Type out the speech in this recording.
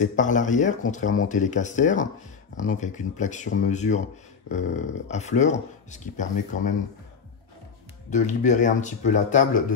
C'est par l'arrière, contrairement au Telecaster, hein, donc avec une plaque sur mesure à fleurs, ce qui permet quand même de libérer un petit peu la table, de